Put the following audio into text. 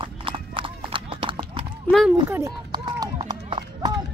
Mom, we got it.